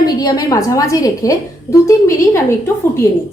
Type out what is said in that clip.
মিডিয়ামের মাঝামাঝি রেখে 2-3 মিনিট আমি একটু ফুটিয়ে নিচ্ছি।